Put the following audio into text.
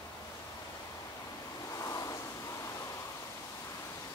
(no speech)